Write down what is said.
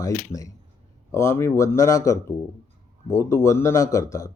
माहीत नाही. अहो, आम्ही वंदना करतो, बौद्ध वंदना करतात.